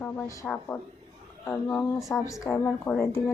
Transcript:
সবাই সাপোর্ট এবং সাবস্ক্রাইবার করে দিবেন।